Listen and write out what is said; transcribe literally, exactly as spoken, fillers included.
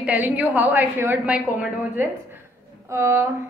Telling you how I cleared my comedones. Uh,